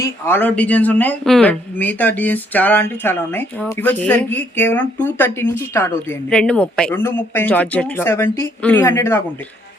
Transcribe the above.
All out designs ఉన్నాయి, but మిగతా designs చాలా అంటే చాలా ఉన్నాయి. ఇవి వచ్చేసరికి కేవలం 230 నుంచి స్టార్ట్ అవుతాయండి. 230. 230 నుంచి జార్జెట్ లో. 270, 300 దాకా ఉంటాయి.